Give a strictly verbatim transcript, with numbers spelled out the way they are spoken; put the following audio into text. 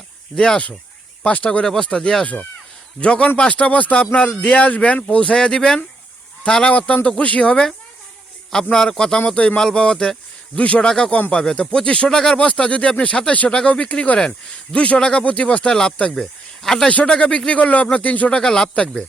দিয়ে আসো, পাঁচটা করে বস্তা দিয়ে আসো। যখন পাঁচটা বস্তা আপনার দিয়ে আসবেন, পৌঁছাইয়া দিবেন, তারা অত্যন্ত খুশি হবে। আপনার কথা মতো এই মাল পাওয়াতে দুইশো টাকা কম পাবে। তো পঁচিশশো টাকার বস্তা যদি আপনি সাতাইশশো টাকাও বিক্রি করেন, দুইশো টাকা প্রতি বস্তায় লাভ থাকবে। আঠাইশশো টাকা বিক্রি করলেও আপনার তিনশো টাকা লাভ থাকবে।